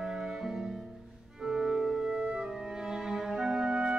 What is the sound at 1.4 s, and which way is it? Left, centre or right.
Organ, centre.